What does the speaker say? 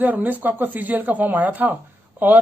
2019 को आपका CGL का फॉर्म आया था और।